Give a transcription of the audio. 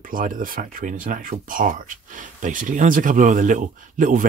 Applied at the factory, and it's an actual part basically. And there's a couple of other little